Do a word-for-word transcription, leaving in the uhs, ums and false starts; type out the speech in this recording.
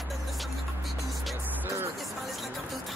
Yes, sir.